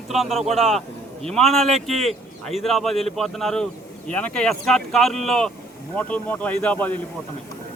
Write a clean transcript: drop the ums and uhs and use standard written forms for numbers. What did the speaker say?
మంత్రులందరూ కూడా విమానాలెక్కి హైదరాబాద్ వెళ్ళిపోతున్నారు. వెనక ఎస్కార్ట్ కారుల్లో మూటలు మూటలు హైదరాబాద్ వెళ్ళిపోతున్నాయి.